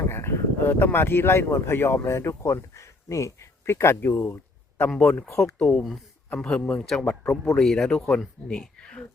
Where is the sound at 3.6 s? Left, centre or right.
Left.